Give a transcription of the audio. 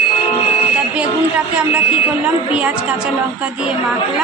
তা বেগুনটাকে আমরা কি করলাম, পেঁয়াজ কাঁচা লঙ্কা দিয়ে মাখলাম।